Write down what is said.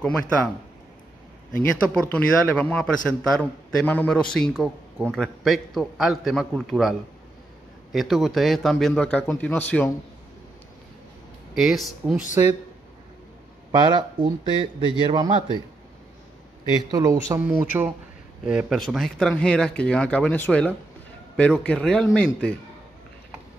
¿Cómo están? En esta oportunidad les vamos a presentar un tema número 5 con respecto al tema cultural. Esto que ustedes están viendo acá a continuación es un set para un té de yerba mate. Esto lo usan mucho personas extranjeras que llegan acá a Venezuela, pero que realmente